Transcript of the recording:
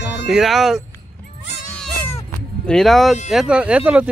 Mira, mira, esto lo.